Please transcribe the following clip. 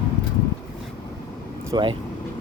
สวย